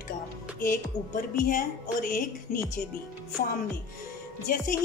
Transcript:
का, एक ऊपर भी है और एक नीचे भी फॉर्म में। जैसे ही।